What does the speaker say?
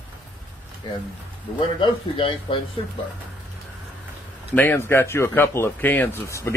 And the winner of those two games played the Super Bowl. Nan's got you a couple of cans of spaghetti.